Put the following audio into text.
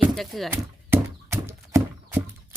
กินจักเถื่อ